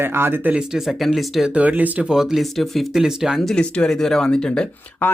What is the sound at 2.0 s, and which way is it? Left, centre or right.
Speech, centre.